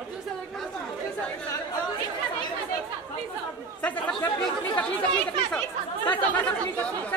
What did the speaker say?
Sir, sir, sir, please, please, please, please, please, sir, sir, sir, please, please.